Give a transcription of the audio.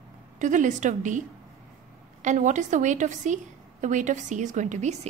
to the list of D. And what is the weight of C? The weight of C is going to be 6.